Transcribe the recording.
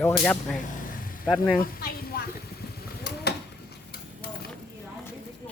ยวขยับให้ แป๊บหนึ่ง ตีนว่ะ